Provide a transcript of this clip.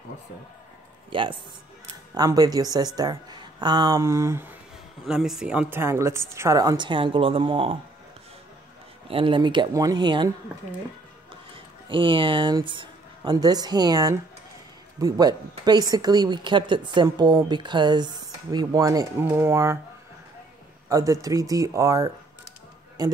Also. Yes, I'm with you, sister. Let me see. Untangle. Let's try to untangle them all. And let me get one hand. Okay. And on this hand, we kept it simple because we wanted more of the 3D art. And